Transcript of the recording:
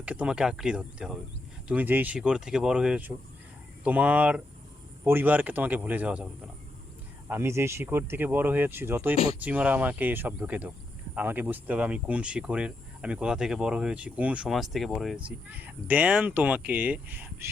তোমাকে আঁকড়ে ধরতে হবে। তুমি যেই শিকড় থেকে বড় হয়েছো, তোমার পরিবারকে তোমাকে ভুলে যাওয়া যাবে না। আমি যেই শিকড় থেকে বড় হয়েছি, যতই পশ্চিমারা আমাকে এসব ঢুকে দোক, আমাকে বুঝতে হবে আমি কোন শিকড়ের, আমি কোথা থেকে বড় হয়েছি, কোন সমাজ থেকে বড় হয়েছি। দেন তোমাকে।